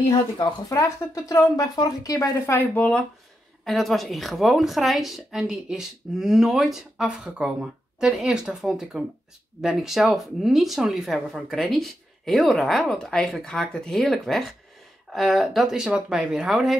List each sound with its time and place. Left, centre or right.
0.7 s speech: left
2.4 s speech: left
3.6 s a woman's voice: centre